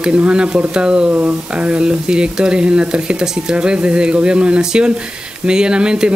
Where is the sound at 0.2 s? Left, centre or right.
Right.